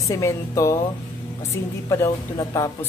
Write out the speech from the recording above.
Semento kasi hindi pa daw ito natapos.